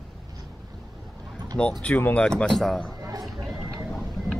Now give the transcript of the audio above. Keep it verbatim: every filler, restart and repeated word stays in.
の注文がありました。